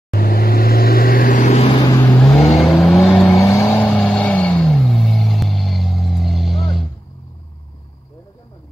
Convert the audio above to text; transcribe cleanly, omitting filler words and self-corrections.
(no speech)